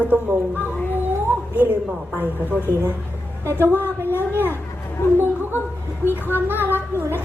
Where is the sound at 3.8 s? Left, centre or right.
Left.